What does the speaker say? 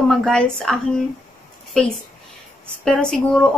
Tumagal sa aking face. Pero siguro